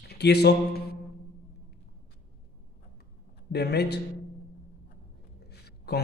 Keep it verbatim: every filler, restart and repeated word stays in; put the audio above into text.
Case of damage.